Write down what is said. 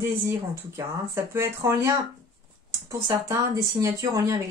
Désir en tout cas. Hein. Ça peut être en lien, pour certains, des signatures en lien avec